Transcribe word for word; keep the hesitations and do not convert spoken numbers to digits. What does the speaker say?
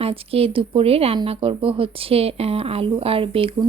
আজকে দুপুরে রান্না করব হচ্ছে আলু আর বেগুন।